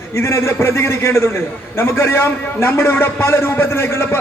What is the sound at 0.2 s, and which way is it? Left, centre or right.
A man's voice, left.